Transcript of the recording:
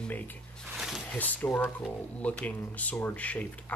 Make historical looking sword-shaped